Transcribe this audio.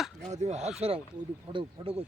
না, তুমি হাত সরাও, ওই ফটো ফটো।